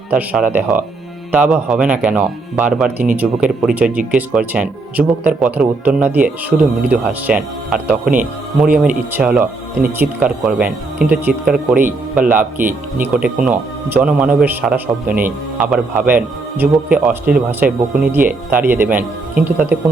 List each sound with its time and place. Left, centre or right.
0.1 s speech: centre
8.0 s speech: right
8.7 s a man's voice: centre